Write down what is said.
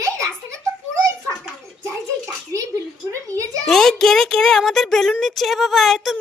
এই রাস্তাটা তো পুরোই ফাঁকা, যাই যাই তাড়াতাড়ি বেলুনগুলো নিয়ে যাই। এই কেড়ে কেড়ে আমাদের বেলুন নিচ্ছে। এ বাবা, এত।